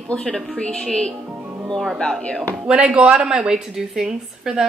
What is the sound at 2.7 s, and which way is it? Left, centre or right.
Speech, right.